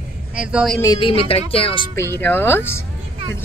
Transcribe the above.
Εδώ είναι η Δήμητρα και ο Σπύρος.